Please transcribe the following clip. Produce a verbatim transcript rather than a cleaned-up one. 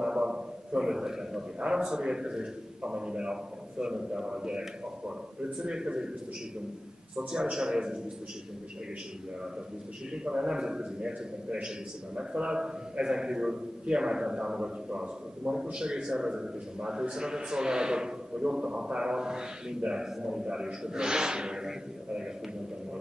Fölnőtteknek napi háromszori étkezést, amennyiben a fölnőttel van a gyerek, akkor ötszöri étkezést biztosítunk, szociális elhelyezést biztosítunk és egészségügyi ellátást biztosítunk, ami a nemzetközi mércéknek teljes egészében megfelel. Ezen kívül kiemelten támogatjuk az Ökumenikus Segélyszervezetet és a Máltai Szeretetszolgálatot, hogy ott a határon minden humanitárius kötelezettségének eleget tudjon tenni.